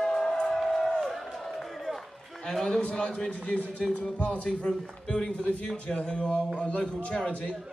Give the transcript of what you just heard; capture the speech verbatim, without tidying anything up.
And I'd also like to introduce you to, to a party from Building for the Future, who are a local charity.